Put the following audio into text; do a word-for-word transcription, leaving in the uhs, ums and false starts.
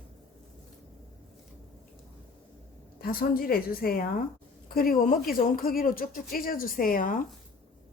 다 손질해 주세요. 그리고 먹기 좋은 크기로 쭉쭉 찢어주세요.